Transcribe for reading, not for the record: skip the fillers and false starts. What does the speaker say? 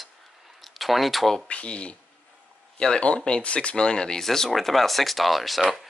2012 P. Yeah, they only made 6 million of these. This is worth about $6, so.